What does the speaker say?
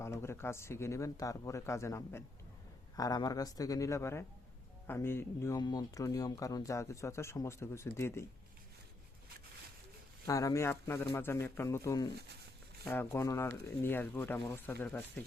ভালো করে কাজ শিখে নেবেন, তারপরে কাজে নামবেন। আর আমার কাছ থেকে নিলে পারে আমি নিয়ম মন্ত্র নিয়ম কানুন যা কিছু আছে সমস্ত কিছু দিয়ে দিই। আর আমি আপনাদের মাঝে আমি একটা নতুন গণনার নিয়ে আসবো, এটা আমার ওস্তাদের কাছ থেকে।